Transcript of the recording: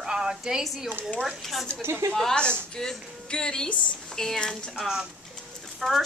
Daisy Award comes with a lot of good goodies, and the first.